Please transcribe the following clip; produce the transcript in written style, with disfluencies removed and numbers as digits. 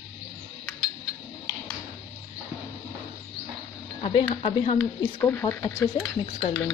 अभी हम इसको बहुत अच्छे से मिक्स कर लेंगे।